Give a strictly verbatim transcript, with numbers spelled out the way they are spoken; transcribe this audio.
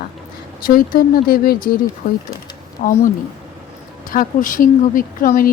চৈতন্যদেবের যেরূপ হইত অমনি। ঠাকুর সিংহ বিক্রমে।